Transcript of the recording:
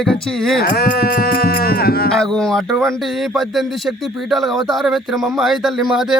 వచ్చి అటువంటి 18 శక్తి పీఠాలకు అవతారం ఎత్తిన మమ్మాయి తల్లి మాదే.